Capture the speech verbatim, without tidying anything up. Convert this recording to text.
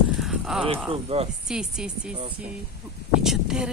А, Грейпфрут, да. Стій, стій, стій, стій. І чотири.